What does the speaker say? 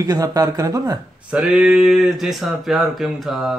ڪنهن سان پيار ڪرين ٿو نه؟ سر جنهن سان پيار ڪيون ٿا.